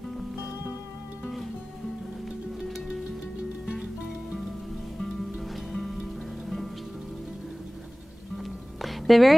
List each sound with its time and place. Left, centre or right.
3.6 s music: centre
5.7 s music: centre
8.8 s music: centre